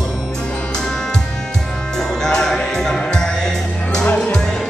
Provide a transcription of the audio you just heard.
เจ้าได้กำไรรู้ไหม